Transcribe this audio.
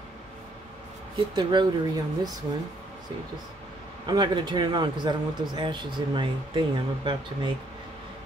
Get the rotary on this one. So you just, I'm not going to turn it on because I don't want those ashes in my thing I'm about to make.